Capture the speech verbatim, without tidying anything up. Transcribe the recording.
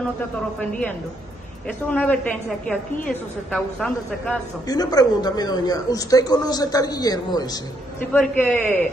No te estoy ofendiendo. Eso es una advertencia que aquí eso se está usando ese caso. Y una pregunta, mi doña, ¿usted conoce al tal Guillermo ese? Sí, porque.